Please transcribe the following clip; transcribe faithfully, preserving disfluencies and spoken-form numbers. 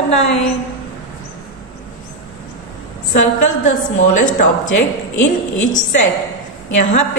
करना है। Circle the smallest object in each set. यहाँ पे।